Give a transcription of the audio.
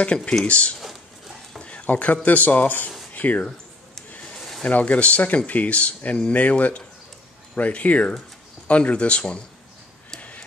Second piece, I'll cut this off here, and I'll get a second piece and nail it right here under this one.